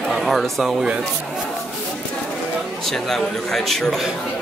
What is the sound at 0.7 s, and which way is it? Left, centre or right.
Speech, centre.